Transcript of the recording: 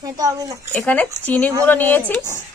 এখানে চিনি গুঁড়ো নিয়েছি।